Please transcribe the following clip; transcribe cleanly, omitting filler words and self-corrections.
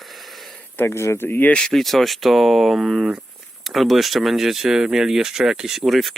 Także jeśli coś, to albo jeszcze będziecie mieli jeszcze jakieś urywki.